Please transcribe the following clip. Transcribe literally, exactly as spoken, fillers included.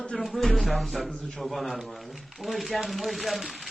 Oturun buyurun. Çam sakızı çoban armağanı. Oy canım, oy canım.